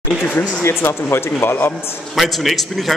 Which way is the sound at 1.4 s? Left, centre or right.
Left.